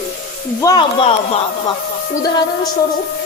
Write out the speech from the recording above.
বাহ বাহ বাহ বাহ। উদাহরণস্বরূপ।